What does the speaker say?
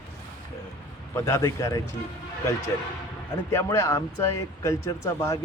पदाधिकाऱ्याची culture आहे आणि त्यामुळे आमचा एक कल्चरचा भाग.